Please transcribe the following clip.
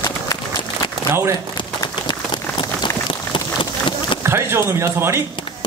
直れ。会場の皆様に。